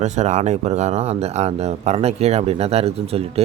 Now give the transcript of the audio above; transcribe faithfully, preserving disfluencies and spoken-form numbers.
அரசர் ஆணை பிரகாரம் அந்த அந்த பரணை கீழே அப்படி என்ன தான் இருக்குதுன்னு சொல்லிட்டு.